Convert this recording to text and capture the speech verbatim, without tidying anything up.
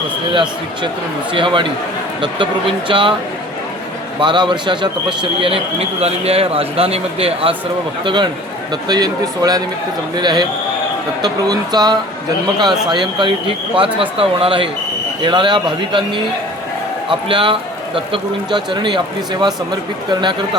असलेल्या श्री क्षेत्र नृसिंहवाडी दत्तप्रभूंच्या बारा वर्षाच्या तपश्चर्येने पुनीत झालेली आहे. राजधानीमध्ये आज सर्व भक्तगण दत्तजयंती सोहळ्यानिमित्त जमलेले आहेत. दत्तप्रभूंचा जन्मकाळ सायंकाळी ठीक पाच वाजता होणार आहे. येणाऱ्या भाविकांनी आपल्या दत्तगुरूंच्या चरणी आपली सेवा समर्पित करण्याकरता.